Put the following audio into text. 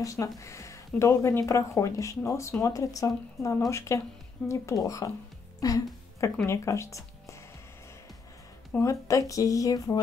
Долго не проходишь, но смотрится на ножке неплохо, как мне кажется. Вот такие вот.